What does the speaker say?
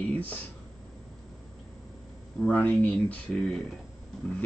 Running into